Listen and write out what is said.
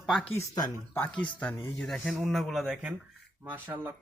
পাকিস্তানি পাকিস্তানি। এই যে দেখেন ওড়নাগুলা দেখেন, মাশাআল্লাহ।